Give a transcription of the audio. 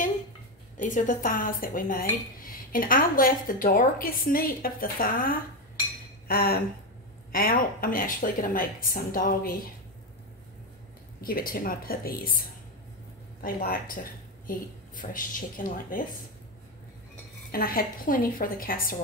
These are the thighs that we made. And I left the darkest meat of the thigh out. I'm actually going to make some doggy, give it to my puppies. They like to eat fresh chicken like this. And I had plenty for the casserole.